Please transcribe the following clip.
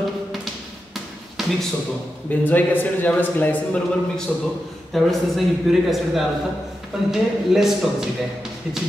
Mix होतो. Benzoic acid ज्यावेळेस Glycine बरोबर मिक्स होतो, त्यावेळेस त्याचं हिप्युरिक ॲसिड तयार होतं, पण हे लेस टॉक्झिक आहे. ह्याची.